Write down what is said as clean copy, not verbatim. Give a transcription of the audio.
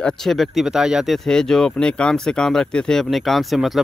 अच्छे व्यक्ति बताए जाते थे, जो अपने काम से काम रखते थे, अपने काम से मतलब।